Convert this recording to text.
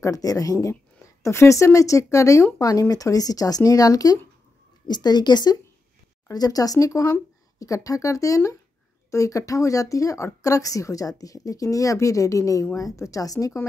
करते रहेंगे। तो फिर से मैं चेक कर रही हूँ पानी में थोड़ी सी चाशनी डाल के इस तरीके से। और जब चाशनी को हम इकट्ठा करते हैं ना तो इकट्ठा हो जाती है और क्रक सी हो जाती है, लेकिन ये अभी रेडी नहीं हुआ है। तो चाशनी को मैं